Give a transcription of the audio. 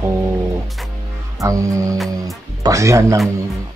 O ang basihan ng